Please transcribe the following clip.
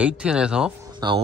18에서 나온.